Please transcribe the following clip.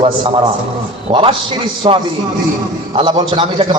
ওয়াস সামারাত ওয়া বাশশিরিস সাবিরিন। আল্লাহ বলছেন, আমি যাকে